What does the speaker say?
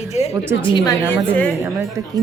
হচ্ছে জিনিসের, আমাদের নেই। আমরা একটা।